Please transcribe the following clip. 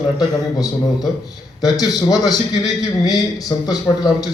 नाटक आम्ही बसवलं होतं. त्याची सुरुवात अशी केली की मी, संतोष पाटील आमचे.